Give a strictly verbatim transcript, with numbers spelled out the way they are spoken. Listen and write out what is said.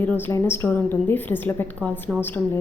రోజులైనా స్టోర్ ఉంటుంది, ఫ్రిడ్జ్లో పెట్టుకోవాల్సిన అవసరం లేదు.